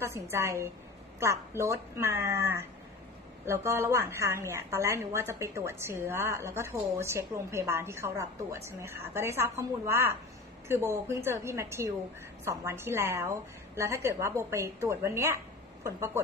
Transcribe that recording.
ตัดสินใจกลับรถมา แล้วก็ระหว่างทางเนี่ย ตอนแรกนึกว่าจะไปตรวจเชื้อ แล้วก็โทรเช็คโรงพยาบาลที่เขารับตรวจใช่ไหมคะ ก็ได้ทราบข้อมูลว่า คือโบเพิ่งเจอพี่แมทธิว2 วันที่แล้ว แล้วถ้าเกิดว่าโบไปตรวจวันเนี้ย ผลปรากฏ